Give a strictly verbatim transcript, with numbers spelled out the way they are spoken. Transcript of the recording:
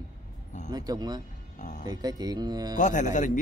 À. Nói chung á À. thì cái chuyện này có thể là gia đình.